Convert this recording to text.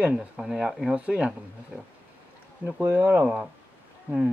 円ですかね。安いなと思いますよ。で、これならば、うん。